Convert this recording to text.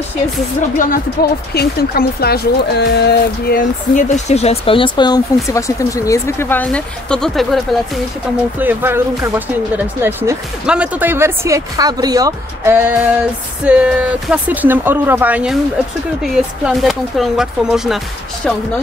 Jest zrobiona typowo w pięknym kamuflażu, więc nie dość, że spełnia swoją funkcję właśnie tym, że nie jest wykrywalny, to do tego rewelacyjnie się kamufluje w warunkach właśnie leśnych. Mamy tutaj wersję cabrio z klasycznym orurowaniem. Przykryty jest plandeką, którą łatwo można ściągnąć.